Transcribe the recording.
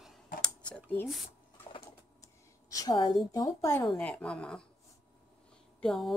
So these. Charlie, don't bite on that, Mama. Don't.